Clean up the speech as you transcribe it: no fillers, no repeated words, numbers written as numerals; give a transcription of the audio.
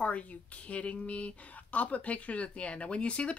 Are you kidding me? I'll put pictures at the end. And when you see the